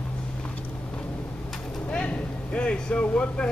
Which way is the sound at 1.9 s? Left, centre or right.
Left.